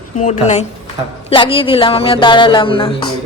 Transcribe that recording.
Mood নাই, লাগিয়ে দিলাম, আমি আর দাঁড়ালাম না।